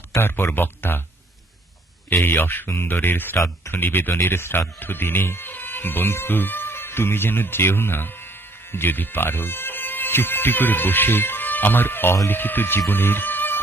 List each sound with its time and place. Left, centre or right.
0.2 s speech: left
2.0 s speech: left